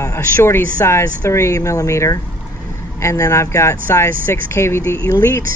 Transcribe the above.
A shorty size 3 millimeter. And then I've got size 6 KVD Elite